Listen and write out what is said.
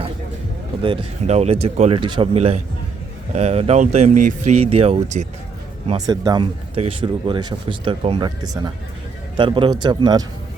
ওদের ডাউলের যে কোয়ালিটি সব মিলায়, ডাউল তো এমনি ফ্রি দেওয়া উচিত, মাছের দাম থেকে শুরু করে সব কিছু তো আর কম রাখতেছে না। তারপরে হচ্ছে আপনার।